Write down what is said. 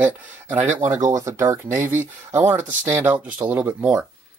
And I didn't want to go with a dark navy. I wanted it to stand out just a little bit more.